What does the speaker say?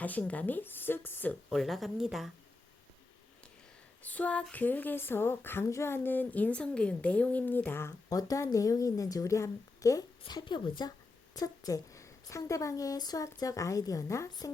자신감이 쑥쑥 올라갑니다. 수학 교육에서 강조하는 인성교육 내용입니다. 어떠한 내용이 있는지 우리 함께 살펴보죠. 첫째, 상대방의 수학적 아이디어나